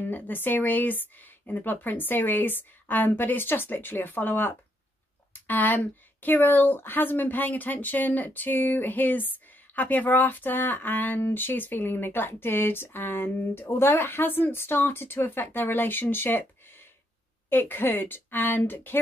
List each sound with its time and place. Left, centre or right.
0.0 s speech: left